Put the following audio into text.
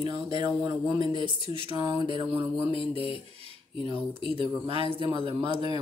They don't want a woman that's too strong. They don't want a woman that, you know, either reminds them of their mother.